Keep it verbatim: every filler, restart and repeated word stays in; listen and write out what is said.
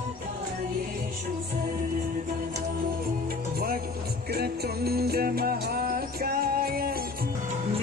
वक्रतुण्ड महाकाय.